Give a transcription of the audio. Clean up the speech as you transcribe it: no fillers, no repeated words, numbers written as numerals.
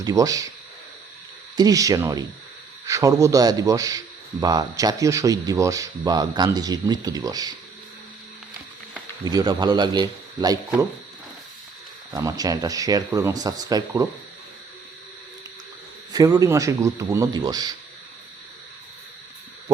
দিবস। 30 জানুয়ারি সর্বোদয়া দিবস বা জাতীয় শহীদ দিবস বা গান্ধীজির মৃত্যু দিবস। ভিডিওটা ভালো লাগলে লাইক করো, আর আমার চ্যানেলটা শেয়ার করো এবং সাবস্ক্রাইব করো। ফেব্রুয়ারি মাসের গুরুত্বপূর্ণ দিবস।